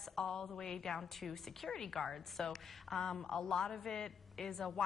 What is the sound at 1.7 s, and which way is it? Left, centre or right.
A woman's voice, centre.